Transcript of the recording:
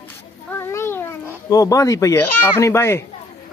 اوہ باہندی پئی ہے اپنی بائے۔